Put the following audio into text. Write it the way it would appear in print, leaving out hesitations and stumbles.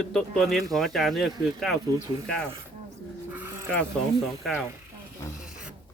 ตัวเน้นของอาจารย์เนี่ยคือ 9009 9229